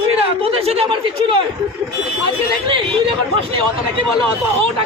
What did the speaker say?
না, তোদের সাথে আমার কিচ্ছু নয়। আজকে দেখলি তুই যখন ফাঁসলি, ও তোকে কি বললো? ও।